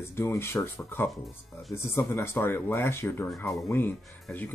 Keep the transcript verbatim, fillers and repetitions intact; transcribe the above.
Is doing shirts for couples. Uh, this is something I started last year during Halloween. As you can